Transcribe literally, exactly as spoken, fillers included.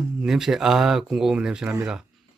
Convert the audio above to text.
냄새, 아, 군고구마 냄새 납니다.